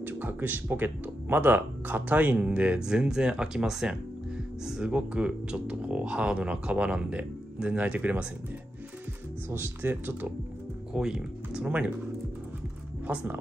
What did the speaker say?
隠しポケット。まだ硬いんで全然開きません。すごくちょっとこうハードなカバなんで全然開いてくれませんね。そしてちょっとコイン、その前にファスナー。